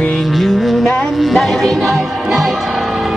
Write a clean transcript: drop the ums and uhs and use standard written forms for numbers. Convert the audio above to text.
Noon and night, night, night.